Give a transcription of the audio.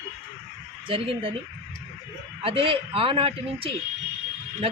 జరిగిందని, అదే ఆనాటి నుంచి.